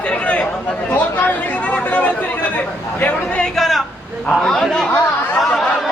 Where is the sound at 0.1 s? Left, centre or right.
Left.